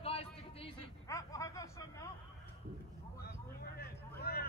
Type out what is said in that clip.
Guys, take it easy.